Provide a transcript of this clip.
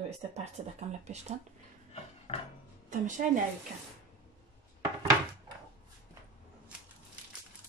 ئێستا پارچە دەکەم لە پێشتان، تەمەشای ناویکە.